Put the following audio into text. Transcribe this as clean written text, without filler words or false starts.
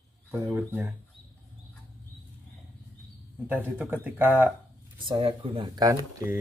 Bautnya. Tadi itu ketika saya gunakan di